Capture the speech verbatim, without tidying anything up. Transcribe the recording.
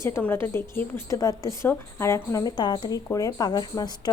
তোমরা তো দেখেই বুঝতে পারতেছো। আর এখন আমি তাড়াতাড়ি করে পাঙাশ মাছটা।